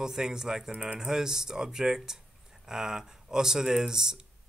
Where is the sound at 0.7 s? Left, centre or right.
Right.